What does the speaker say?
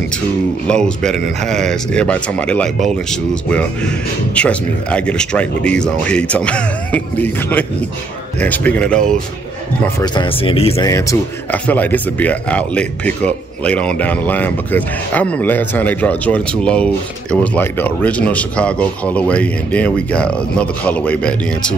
2 lows better than highs. Everybody talking about they like bowling shoes. Well, trust me, I get a strike with these on here. You talking about these clean. And speaking of those, it's my first time seeing these in hand too. I feel like this would be an outlet pickup later on down the line, because I remember last time they dropped Jordan 2 lows, it was like the original Chicago colorway, and then we got another colorway back then too.